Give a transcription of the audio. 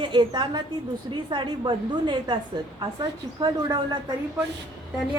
येताना ती दुसरी साडी बदलून येत असत. असा चिखल उडवला तरी पण त्यांनी.